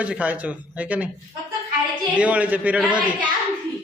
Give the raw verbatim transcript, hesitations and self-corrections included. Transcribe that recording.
भजी खायचो आहे का नाही? फक्त खायचे. दिवाळीच्या पिरियड मध्ये. करायचे आम्ही.